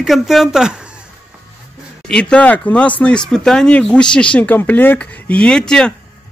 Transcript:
Контента. Итак, у нас на испытании гусеничный комплект Yeti.